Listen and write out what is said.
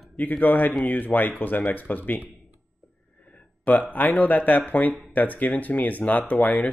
You could go ahead and use y equals mx plus b. But I know that that point that's given to me is not the y-intercept.